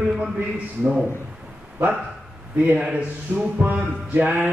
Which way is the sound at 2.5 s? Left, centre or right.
Right.